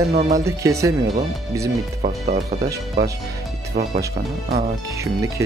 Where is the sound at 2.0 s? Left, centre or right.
Right.